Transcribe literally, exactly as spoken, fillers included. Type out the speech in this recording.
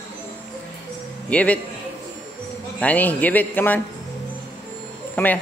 Give it. Tiny, give it. Come on. Come here.